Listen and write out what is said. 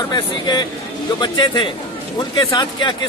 Pharmacy के जो बच्चे थे उनके साथ क्या किस।